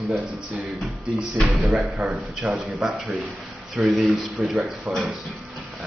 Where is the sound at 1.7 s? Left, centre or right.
Centre.